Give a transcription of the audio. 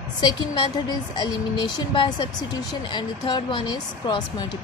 Second method is elimination by substitution, and the third one is cross multiplication.